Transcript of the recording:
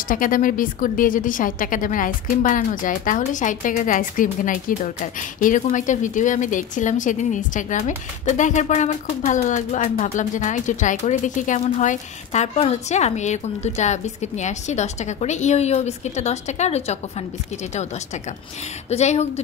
টাকা দামের বিস্কুট দিয়ে যদি 60 টাকা দামের আইসক্রিম বানানো যায়, তাহলে 60 টাকা দিয়ে আইসক্রিম কেনার কী দরকার? এরকম একটা ভিডিও আমি দেখছিলাম সেদিন ইনস্টাগ্রামে। তো দেখার পর আমার খুব ভালো লাগলো। আমি ভাবলাম যে না, একটু ট্রাই করে দেখি কেমন হয়। তারপর হচ্ছে আমি এরকম দুটা বিস্কিট নিয়ে আসছি 10 টাকা করে। ইয়ো ইয়ো বিস্কিটটা 10 টাকা আর ওই চকোফান বিস্কিট এটাও 10 টাকা। তো যাই হোক,